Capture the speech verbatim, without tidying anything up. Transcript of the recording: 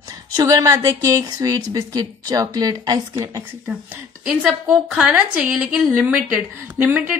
Sugar में आते हैं cake, sweets, biscuit, chocolate, ice cream etcetera. तो इन सबको खाना चाहिए लेकिन लिमिटेड लिमिटेड।